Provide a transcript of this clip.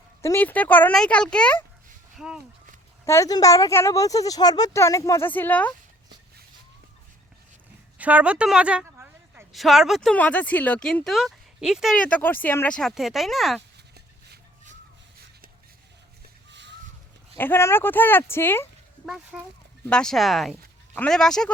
তুমি ইফতার করো নাই কালকে? হ্যাঁ। তাহলে তুমি বারবার কেন বলছো যে শরবতটা অনেক মজা ছিল? শরবত তো মজা ছিল, কিন্তু ইফতারিও তো করছি আমরা সাথে, তাই না? এখন আমরা কোথায় যাচ্ছি? বাসায়। বাসায়। আমাদের বাসায়।